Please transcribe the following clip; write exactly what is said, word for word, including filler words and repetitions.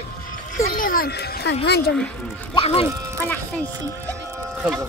خلي هون هون هون جنبي. لا هون هون أحسن شيء. خلص.